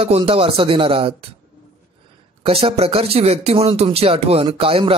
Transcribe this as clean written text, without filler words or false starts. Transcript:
कोणता वारसा देणार आहात? कशा प्रकारची व्यक्ती म्हणून तुमची आठवण कायम?